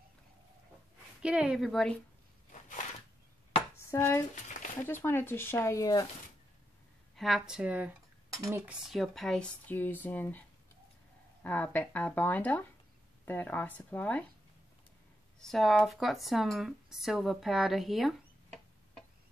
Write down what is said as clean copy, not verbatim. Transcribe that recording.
G'day everybody. So I just wanted to show you how to mix your paste using a binder that I supply. So I've got some silver powder here.